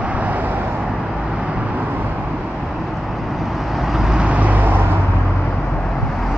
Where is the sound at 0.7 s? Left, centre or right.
Centre; by 2.2 s right.